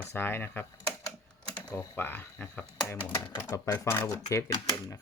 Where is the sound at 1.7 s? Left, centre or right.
Left.